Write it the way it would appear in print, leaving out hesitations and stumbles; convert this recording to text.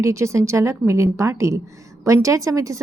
चे संचालक मिलिंद पाटील, पंचायत समिती.